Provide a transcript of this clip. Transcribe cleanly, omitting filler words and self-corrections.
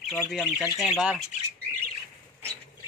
तो अभी हम चलते हैं बाहर।